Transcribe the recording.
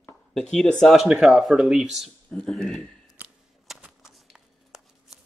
Nikita Soshnikov for the Leafs.